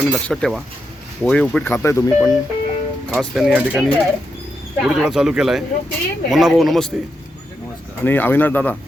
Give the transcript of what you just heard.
लक्षात ठेवा, पोहे उपीट खाताय तुम्ही, पण खास त्यांनी या ठिकाणी उडीद वडा चालू केला आहे. मुन्ना भाऊ नमस्ते. आणि अविनाश दादा.